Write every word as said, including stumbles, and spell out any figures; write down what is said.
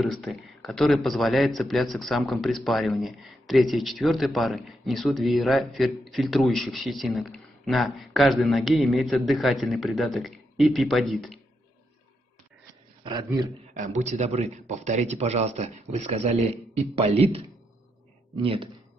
Выросты, которые позволяют цепляться к самкам при спаривании. Третья и четвертая пары несут веера фильтрующих щетинок. На каждой ноге имеется дыхательный придаток – эпиподит. Радмир, будьте добры, повторите, пожалуйста, вы сказали «Ипполит»? Нет.